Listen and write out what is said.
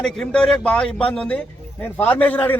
క్రిమిటోరియాకు బాగా ఇబ్బంది ఉంది. నేను ఫార్మేషన్ అడిగిన.